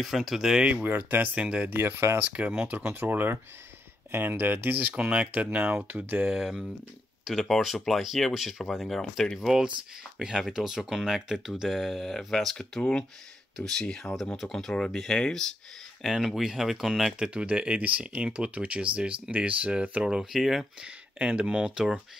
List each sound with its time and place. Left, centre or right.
0.0 s speech: centre
0.8 s speech: right
1.7 s speech: right
2.4 s speech: right
2.9 s speech: right
6.3 s speech: centre
10.1 s speech: centre
12.5 s speech: centre
16.0 s speech: centre
17.3 s speech: right
20.3 s speech: centre
20.8 s speech: right